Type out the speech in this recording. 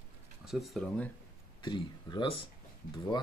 А с этой стороны 3. Раз, два.